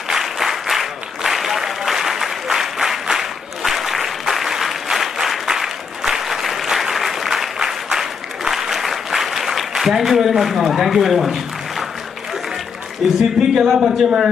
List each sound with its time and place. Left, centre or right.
0.1 s applause: centre
13.0 s speech: centre
13.4 s a man's voice: centre